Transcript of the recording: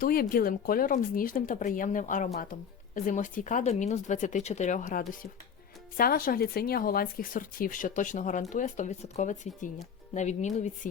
Тує білим кольором з ніжним та приємним ароматом. Зимостійка до мінус 24 градусів. Вся наша гліцинія голландських сортів, що точно гарантує 100% цвітіння, на відміну від.